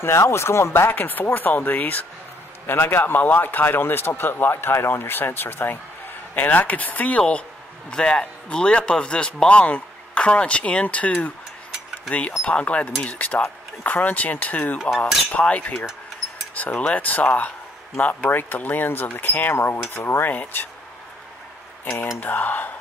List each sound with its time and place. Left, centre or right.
0.0 s speech: left
2.6 s speech: left
14.9 s speech: left
19.5 s speech: left
20.2 s speech: left
22.2 s speech: left